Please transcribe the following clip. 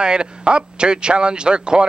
Up to challenge their quarter.